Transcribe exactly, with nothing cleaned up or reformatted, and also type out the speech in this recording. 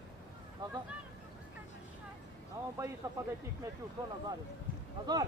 Назар. А он боится подойти к мячу. Что, Назарий? Назар!